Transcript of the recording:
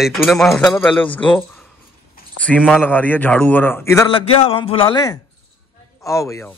तूने मारा था ना पहले उसको। सीमा लगा रही है झाड़ू और इधर लग गया, अब हम फुला लें। आओ भैया आओ।